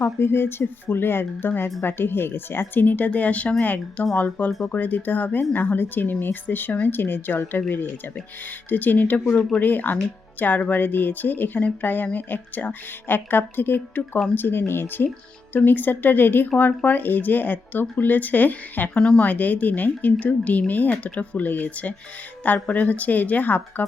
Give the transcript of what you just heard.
Fluffy হয়েছে, ফুলে একদম এক বাটি হয়ে গেছে। আর চিনিটা দেওয়ার সময় একদম অল্প অল্প করে দিতে হবে, না হলে চিনি মিক্সের সময় চিনির জলটা বেরিয়ে যাবে। তো চিনিটা পুরোপুরি আমি চারবারে দিয়েছি। এখানে প্রায় আমি এক কাপ থেকে একটু কম চিনি নিয়েছি। তো মিক্সারটা রেডি হওয়ার পর এই যে এত ফুলেছে, এখনও ময়দাই দিই নাই, কিন্তু ডিমেই এতটা ফুলে গেছে। তারপরে হচ্ছে এই যে হাফ কাপ।